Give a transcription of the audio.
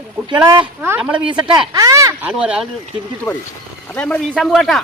കുട്ടികളെ, നമ്മള് വീസട്ടെ. ആണ് പറ, തിരിച്ചിട്ട് പറയും. അപ്പൊ നമ്മള് വീശാൻ പോകട്ടാ.